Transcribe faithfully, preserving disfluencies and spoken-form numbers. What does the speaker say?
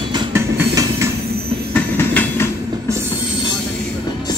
(no speech)